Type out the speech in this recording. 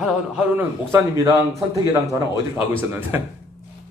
하루는 목사님이랑 선택이랑 저랑 어딜 가고 있었는데.